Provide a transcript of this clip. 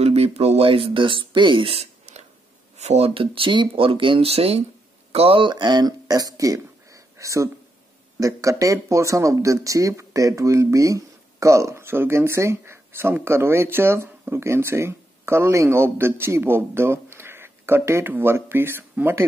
Will be provides the space for the chip, or you can say curl and escape. So the cutted portion of the chip, that will be curl. So you can say some curvature, you can say curling of the chip of the cutted workpiece material.